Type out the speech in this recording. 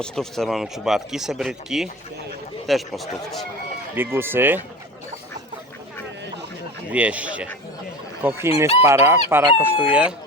Po stówce mamy czubatki, sebrytki też po stówce. Biegusy 200. Kochiny w parach, para kosztuje?